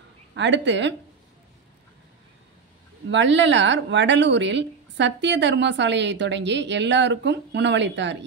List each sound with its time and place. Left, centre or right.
0.4 s speech: right
3.1 s speech: right